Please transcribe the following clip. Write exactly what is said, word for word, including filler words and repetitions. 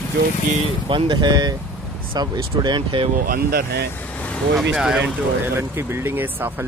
जो कि बंद है। सब स्टूडेंट है वो अंदर हैं, कोई भी स्टूडेंट जो एलन की बिल्डिंग है साफल।